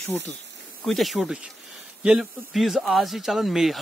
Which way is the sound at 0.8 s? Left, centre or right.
Centre.